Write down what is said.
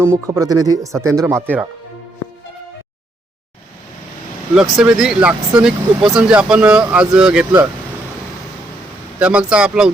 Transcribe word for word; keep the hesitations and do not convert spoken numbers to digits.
मुख्य प्रतिनिधी सत्येंद्र मातेरा. लक्षवेधी लाक्षणिक उपोषण जे आपण अ, आज घेतलं, त्यामागचा आपला.